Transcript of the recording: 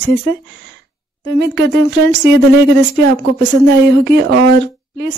अच्छे से। तो उम्मीद करते हैं फ्रेंड्स ये दलिया की रेसिपी आपको पसंद आई होगी और प्लीज़।